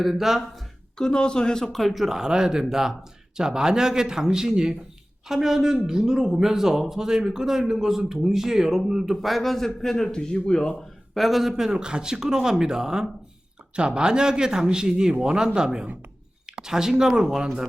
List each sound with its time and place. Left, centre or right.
0.0 s speech: centre
0.9 s a man's voice: centre
1.8 s speech: centre
9.2 s a man's voice: centre
10.8 s speech: centre